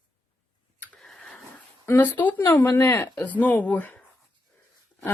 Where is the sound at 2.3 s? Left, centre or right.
Left.